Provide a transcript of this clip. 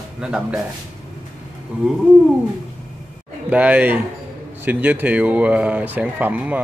Nó đậm đà. Đây, xin giới thiệu sản phẩm.